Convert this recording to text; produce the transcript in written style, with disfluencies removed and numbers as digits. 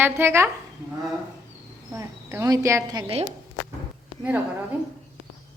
તૈયાર થઈ ગયા? હા. તો હું તૈયાર થઈ ગયો. મેરો કરો કે.